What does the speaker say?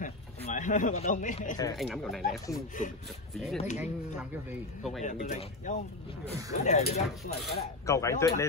Còn đông ấy. Anh nắm kiểu này là em không chụp được ví. Thích anh làm cái gì? Không, anh nắm bình thường. Cầu của anh Tuệ lên.